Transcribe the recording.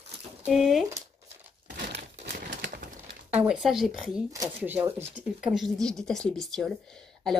Et ah ouais, ça j'ai pris, parce que comme je vous ai dit, je déteste les bestioles. Alors,